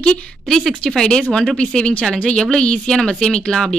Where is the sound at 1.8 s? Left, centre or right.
Left.